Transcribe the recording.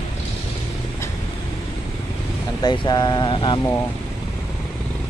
Antay sa amo.